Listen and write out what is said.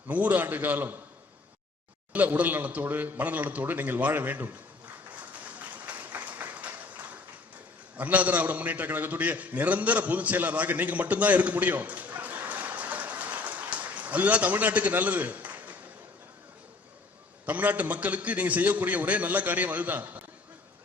100 ஆண்டு காலம் நல்ல உடல் நலத்தோடு மனநலத்தோடு நீங்கள் வாழ வேண்டும். அண்ணா திராவிட முன்னேற்ற கழகத்துடைய நிரந்தர பொதுச் செயலராக நீங்க மட்டும்தான் இருக்க முடியும். அதுதான் தமிழ்நாட்டுக்கு நல்லது. தமிழ்நாட்டு மக்களுக்கு நீங்க செய்யக்கூடிய ஒரே நல்ல காரியம் அதுதான்.